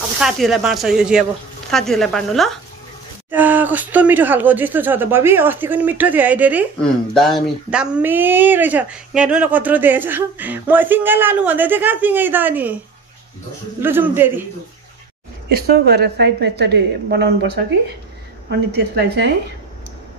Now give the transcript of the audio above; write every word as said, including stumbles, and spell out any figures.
अब साथीहरूलाई बाँड्छ यो चाहिँ, अब साथीहरूलाई बाँड्नु ल। कस्तो मिठो खालको जस्तो छ त बबी, अस्तिको नि मिठो थियो है डेरी। दामी दामी रहेछ। यहाँ हेर्नु न कत्रो दिएछ। म सिँगाइ लानु भन्दै थिएँ, कहाँ सिँगाइ त अनि। लु जाउँ डेरी। यस्तो गरेर साइडमा यसरी बनाउनु पर्छ कि, अनि त्यसलाई चाहिँ।